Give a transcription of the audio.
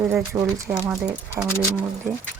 চলছে আমাদের ফ্যামিলির মধ্যে।